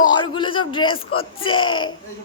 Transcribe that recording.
বরগুলো সব ড্রেস করছে।